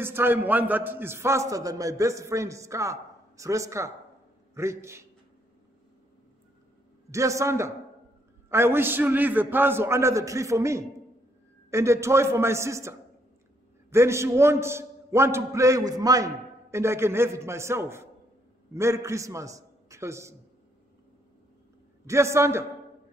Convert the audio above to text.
This time one that is faster than my best friend's car, race car, Rick. Dear Santa, I wish you leave a puzzle under the tree for me and a toy for my sister. Then she won't want to play with mine and I can have it myself. Merry Christmas, Kirsten. Dear Santa,